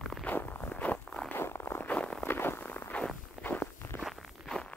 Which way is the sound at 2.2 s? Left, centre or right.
Left.